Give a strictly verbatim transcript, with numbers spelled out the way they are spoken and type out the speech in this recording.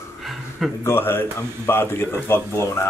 Go ahead. I'm about to get the fuck blown out.